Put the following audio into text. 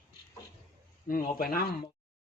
เอาไปนำ